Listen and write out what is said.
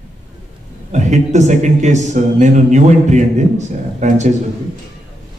Hit second case నేను new entry అండి ఫ్రాంచైజ్లోకి.